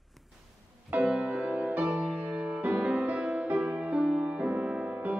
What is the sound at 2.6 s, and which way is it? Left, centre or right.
Music, centre.